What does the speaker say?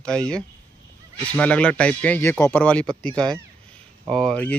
है ये इसमें अलग अलग टाइप के हैं। ये कॉपर वाली पत्ती का है और ये।